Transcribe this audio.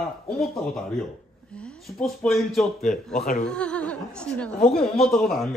思ったことあるよ。シュポシュポ延長ってわかる？知らん。僕も思ったことあんねん。